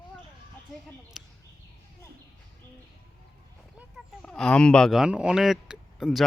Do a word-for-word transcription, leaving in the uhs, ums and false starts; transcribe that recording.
আম বাগান অনেক।